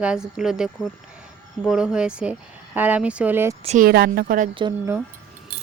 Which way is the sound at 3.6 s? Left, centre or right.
Right.